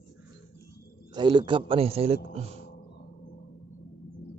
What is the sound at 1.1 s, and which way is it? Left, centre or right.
A man's voice, centre.